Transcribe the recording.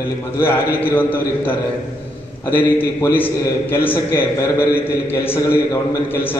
ಮದುವೆ ಆಗ್ಲಿಕ್ಕಿರುವಂಥವ್ರು ಇರ್ತಾರೆ. ಅದೇ ರೀತಿ ಪೊಲೀಸ್ ಕೆಲಸಕ್ಕೆ ಬೇರೆ ಬೇರೆ ರೀತಿಯಲ್ಲಿ ಕೆಲಸಗಳಿಗೆ ಗೌರ್ಮೆಂಟ್ ಕೆಲಸ.